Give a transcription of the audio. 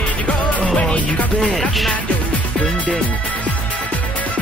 Oh, you bitch. Ring ding.